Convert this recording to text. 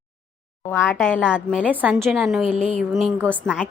ಆಟ ಎಲ್ಲ ಆದಮೇಲೆ ಸಂಜೆ ನಾನು ಇಲ್ಲಿ ಈವ್ನಿಂಗು ಸ್ನ್ಯಾಕ್ಸ್.